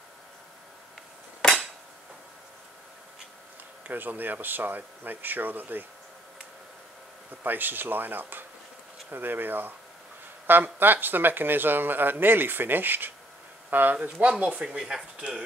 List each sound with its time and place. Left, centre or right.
3.8 s speech: right
7.4 s speech: right
13.9 s speech: right
14.6 s speech: centre